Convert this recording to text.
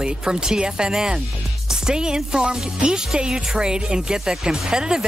From TFNN. Stay informed each day you trade and get the competitive